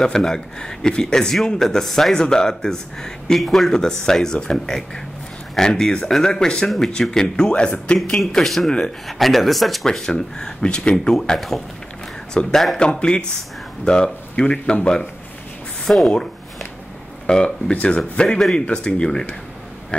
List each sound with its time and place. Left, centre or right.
0.0 s speech: centre
8.3 s speech: centre
11.3 s speech: centre
12.4 s speech: centre
13.8 s speech: centre
17.3 s speech: centre